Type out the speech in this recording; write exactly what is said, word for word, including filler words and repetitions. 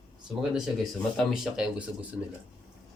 So maganda siya guys. So, matamis siya kaya gusto-gusto nila.